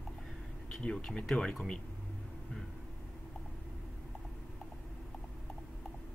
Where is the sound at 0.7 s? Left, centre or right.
Centre.